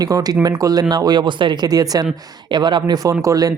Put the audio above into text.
কোনো ট্রিটমেন্ট করলেন না, ওই অবস্থায় রেখে দিয়েছেন। এবার আপনি ফোন করলেন।